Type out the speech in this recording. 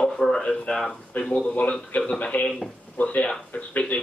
Offer it and be more than willing to give them a hand without expecting.